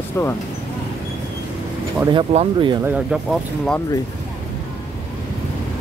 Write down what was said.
Restaurant. Oh, they have laundry. Like I drop off some laundry.